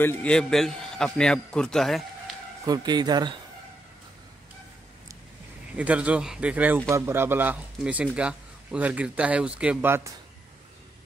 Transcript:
ये बेल्ट अपने आप घूरता है, घूर के इधर इधर जो देख रहे हैं ऊपर बड़ा बड़ा मशीन का उधर गिरता है। उसके बाद।